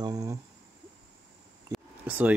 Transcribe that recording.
So